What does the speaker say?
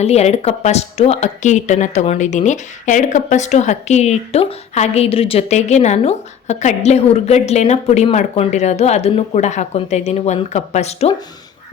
2 ಕಪ್ಪಷ್ಟು ಅಕ್ಕಿ ಹಿಟ್ಟನ್ನು ತೊಗೊಂಡಿದ್ದೀನಿ. 2 ಕಪ್ಪಷ್ಟು ಅಕ್ಕಿ ಹಿಟ್ಟು, ಹಾಗೆ ಇದ್ರ ಜೊತೆಗೆ ನಾನು ಕಡಲೆ ಹುರ್ಗಡ್ಲೆನ ಪುಡಿ ಮಾಡ್ಕೊಂಡಿರೋದು ಅದನ್ನು ಕೂಡ ಹಾಕ್ಕೊತಾ ಇದ್ದೀನಿ 1 ಕಪ್ಪಷ್ಟು.